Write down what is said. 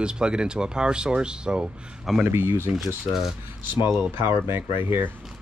Is plug it into a power source. So I'm going to be using just a small little power bank right here.